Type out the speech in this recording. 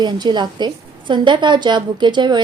यांची लागते. संध्याकाळच्या भुकेच्या वेळेस.